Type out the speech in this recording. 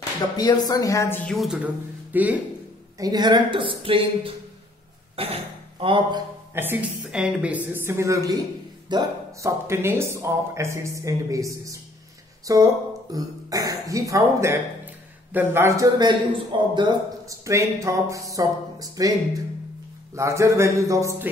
The Pearson has used the inherent strength of acids and bases. Similarly, the softness of acids and bases. So he found that the larger values of the strength of larger values of strength.